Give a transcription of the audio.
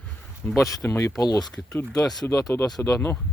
Бачите мої полоски. Тут, да, сюди, туди, сюди. Ну,